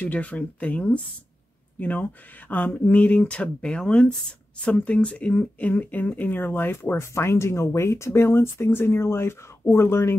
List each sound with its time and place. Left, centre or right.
0.0 s speech: left